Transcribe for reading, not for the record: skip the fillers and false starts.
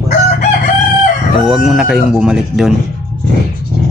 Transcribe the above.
O huwag muna kayong bumalik doon.